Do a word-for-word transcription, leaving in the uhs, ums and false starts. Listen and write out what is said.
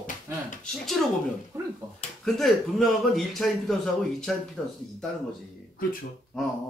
네. 실제로 보면. 그러니까. 근데 분명한 건 일 차 임피던스하고 이 차 임피던스는 있다는 거지. 그렇죠. 어.